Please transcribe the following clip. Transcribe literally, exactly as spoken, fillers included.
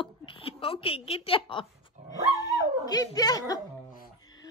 Okay, get down. Get down.